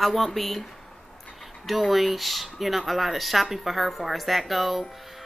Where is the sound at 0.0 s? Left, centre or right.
Centre.